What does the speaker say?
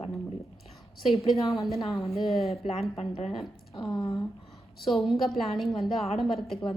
பண்ண முடியும். ஸோ இப்படி தான் வந்து நான் வந்து பிளான் பண்ணுறேன். ஸோ உங்கள் பிளானிங் வந்து ஆடம்பரத்துக்கு வந்து.